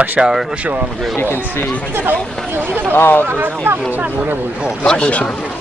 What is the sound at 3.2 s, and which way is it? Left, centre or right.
Speech, right.